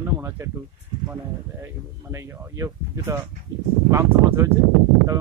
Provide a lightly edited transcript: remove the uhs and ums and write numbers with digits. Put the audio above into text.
মনে হচ্ছে একটু মানে মানে ইয়ে কিছুটা ক্লান্ত বোধ হয়েছে। তবে।